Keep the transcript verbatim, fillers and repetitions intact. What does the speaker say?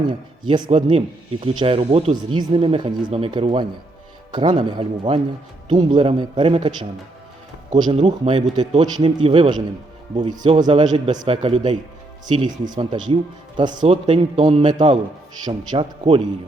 Є складним і включає роботу з різними механізмами керування – кранами гальмування, тумблерами, перемикачами. Кожен рух має бути точним і виваженим, бо від цього залежить безпека людей, цілісність вантажів та сотень тонн металу, що мчать колією.